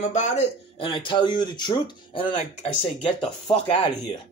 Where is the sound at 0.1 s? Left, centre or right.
Left.